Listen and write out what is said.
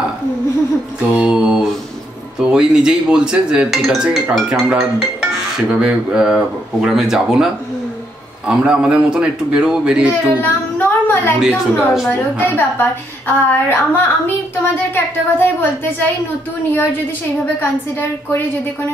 তো তো ওই নিজেই বলছে যে ঠিক আছে, কালকে আমরা সেভাবে প্রোগ্রামে যাব না, আমরা আমাদের মতন একটু বেরোবো, বেরিয়ে একটু নর্মাল, একদম নর্মাল, ওটাই ব্যাপার। আর আমি তোমাদেরকে একটা কথাই বলতে চাই, নতুন ইয়ার যদি সেইভাবে কনসিডার করি, যদি কোনো